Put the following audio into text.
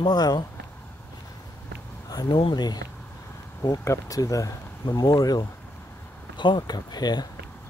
Mile. I normally walk up to the Memorial Park up here.